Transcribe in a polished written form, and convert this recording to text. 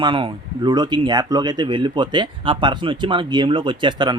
మనం ludo king యాప్లోకి అయితే వెళ్ళిపోతే ఆ పర్సన్ వచ్చి మన గేమ్లోకి వచ్చేస్తారనమాట.